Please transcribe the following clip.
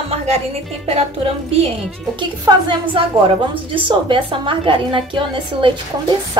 Margarina em temperatura ambiente. O que que fazemos agora? Vamos dissolver essa margarina aqui, ó, nesse leite condensado.